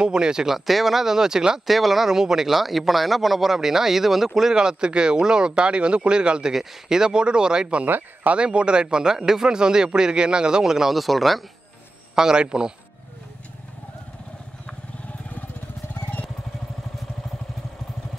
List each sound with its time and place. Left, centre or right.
0.0 s speech: right
0.7 s speech: centre
1.7 s speech: centre; by 6.5 s right
6.5 s speech: centre
7.8 s speech: right
8.3 s speech: right; by 11.4 s centre
12.2 s speech: centre